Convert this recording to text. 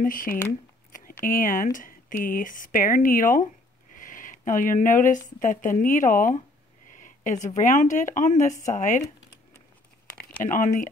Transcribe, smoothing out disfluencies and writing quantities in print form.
Machine and the spare needle. Now you'll notice that the needle is rounded on this side and on the